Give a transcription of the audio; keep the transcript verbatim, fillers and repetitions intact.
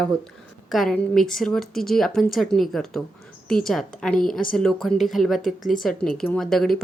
आहोत. कारण मिक्सरवरती जी आपण चटणी करतो तिच्यात आणि असं लोखंडी खलबत्त्यातली चटणी किंवा दगडी.